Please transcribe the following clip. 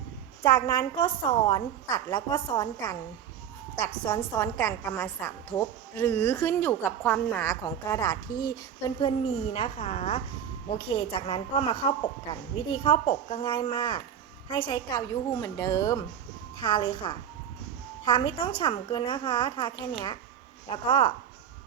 จากนั้นก็ซ้อนตัดแล้วก็ซ้อนกัน ตัดซ้อนซ้อนกันประมาณ 3 ทบ หรือขึ้นอยู่กับความหนาของกระดาษที่เพื่อนๆมีนะคะ โอเค จากนั้นก็มาเข้าปกกัน วิธีเข้าปกก็ง่ายมาก ให้ใช้กาวยูฮูเหมือนเดิม ทาเลยค่ะ ทาไม่ต้องฉ่ำเกินนะคะ ทาแค่เนี้ย แล้วก็